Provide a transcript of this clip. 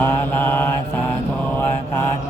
Pahārādo